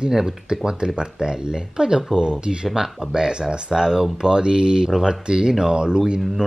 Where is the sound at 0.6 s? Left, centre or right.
Right.